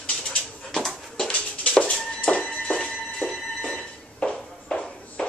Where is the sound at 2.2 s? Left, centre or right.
Centre.